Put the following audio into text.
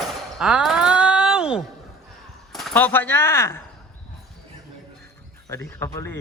อ้าว พ่อพญา สวัสดีครับพ่อลี่